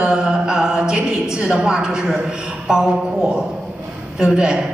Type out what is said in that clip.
简体字的话就是包括，对不对？